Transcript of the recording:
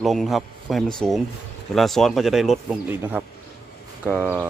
ลงครับเพื่อให้มันสูง เวลาซ้อนก็จะได้ลดลงอีกนะครับ ก็